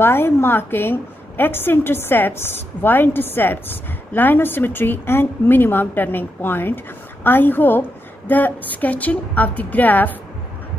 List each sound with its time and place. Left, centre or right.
0.0 s a woman's voice: left